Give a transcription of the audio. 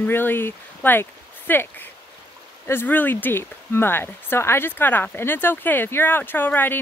Really like thick. It was really deep mud. So I just got off, and it's okay if you're out trail riding.